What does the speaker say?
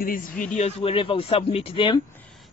These videos wherever we submit them.